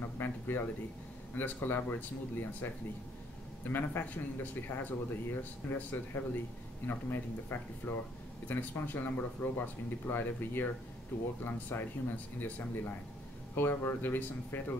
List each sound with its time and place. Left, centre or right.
0.0 s speech: left
11.7 s speech: left